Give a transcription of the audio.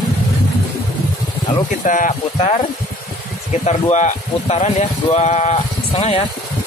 Lalu kita putar sekitar 2 putaran ya, 2,5 ya.